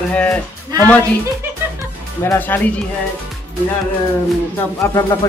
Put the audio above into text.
है हमा जी, मेरा शाली जी है, इधर सब अपना अपना।